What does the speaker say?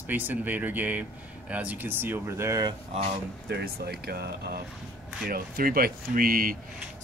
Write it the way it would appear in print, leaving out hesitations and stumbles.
Space Invader game. And as you can see over there, there's like a 3x3.